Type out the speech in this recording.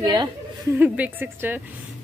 Big sister.